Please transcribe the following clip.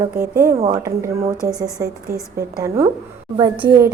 అయితే వాటర్ని రిమూవ్ చేసేసి అయితే తీసి పెట్టాను. బజ్జీ.